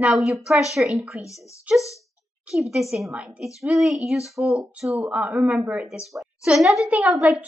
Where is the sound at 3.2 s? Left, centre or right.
Centre.